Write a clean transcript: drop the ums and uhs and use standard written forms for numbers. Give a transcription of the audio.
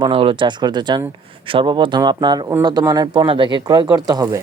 পোনাগুলো চাষ করতে চান, সর্বপ্রথম আপনার উন্নত মানের পোনা দেখে ক্রয় করতে হবে।